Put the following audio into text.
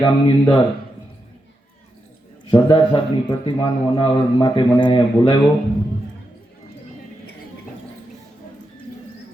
ગામની અંદર સરદાર સાહેબની પ્રતિમાનું અનાવરણ માટે મને અહીંયા બોલાવ્યો.